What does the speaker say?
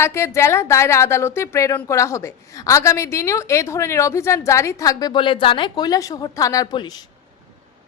তাকে জেলা দায়রা আদালতে প্রেরণ করা হবে। আগামী দিনেও এ ধরনের অভিযান জারি থাকবে বলে জানায় কৈলাসহর থানার পুলিশ।